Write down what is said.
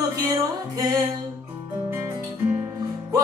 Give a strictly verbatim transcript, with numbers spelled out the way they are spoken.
Quiero aquel.